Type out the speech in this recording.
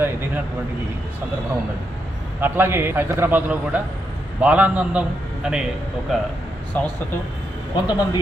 ఎదిగినటువంటిది సందర్భం ఉన్నది. అట్లాగే హైదరాబాద్లో కూడా బాలానందం అనే ఒక సంస్థతో కొంతమంది.